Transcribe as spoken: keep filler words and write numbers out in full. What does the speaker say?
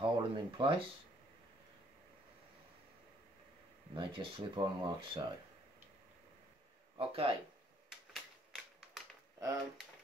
Hold them in place, and they just slip on like so. Okay. Um,